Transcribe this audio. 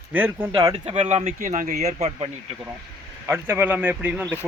மேற்கொண்டு அடுத்த வெள்ளாமைக்கு நாங்கள் ஏற்பாடு பண்ணிகிட்ருக்கிறோம். அடுத்த வெள்ளாமை எப்படின்னா, அந்த.